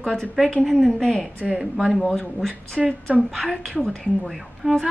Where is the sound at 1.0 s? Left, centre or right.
Centre.